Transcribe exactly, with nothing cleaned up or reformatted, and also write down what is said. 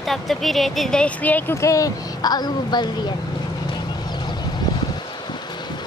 तपतपी रेत इसलिए क्योंकि आग उबल रही है।